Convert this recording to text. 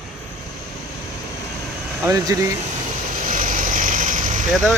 അവനിച്ചിരി ഏതാ.